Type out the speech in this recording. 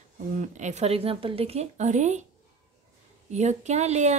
For example देखिए, अरे यह क्या ले।